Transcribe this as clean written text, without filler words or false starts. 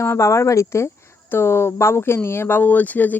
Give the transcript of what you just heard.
আমার বাবার বাড়িতে, তো বাবুকে নিয়ে, বাবু বলছিল যে।